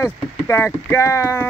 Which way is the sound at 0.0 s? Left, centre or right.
Centre.